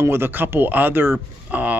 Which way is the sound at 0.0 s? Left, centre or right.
Right.